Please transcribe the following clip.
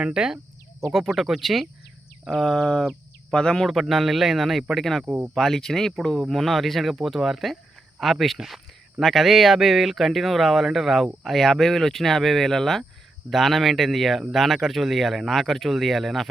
అంటే ఒక పూటకొచ్చి 13-14 నెలలు అయిందన్న ఇప్పటికీ నాకు పాలు ఇచ్చినాయి. ఇప్పుడు మొన్న రీసెంట్గా పోతు వారితే ఆపేసిన. నాకు అదే 50,000 కంటిన్యూ రావాలంటే రావు. ఆ 50,000 వచ్చిన 50,000 దానా మెయింటైన్ తీయాలి, దానా ఖర్చులు తీయాలి, నా ఖర్చులు తీయాలి, నా.